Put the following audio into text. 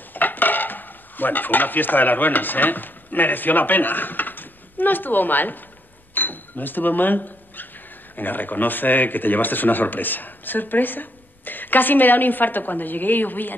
Bueno, fue una fiesta de las buenas, ¿eh? Mereció la pena. No estuvo mal. ¿No estuvo mal? Venga, reconoce que te llevaste una sorpresa. ¿Sorpresa? Casi me da un infarto cuando llegué y os vi a